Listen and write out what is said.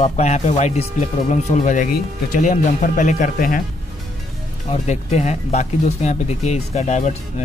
आपका यहाँ पे white display problem solve हो जाएगी। तो चलिए हम जम्फर पहले करते हैं और देखते हैं। बाकी दोस्तों यहाँ पे देखिए इसका डाइवर्ट।